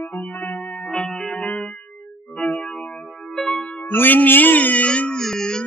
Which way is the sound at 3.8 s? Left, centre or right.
Left.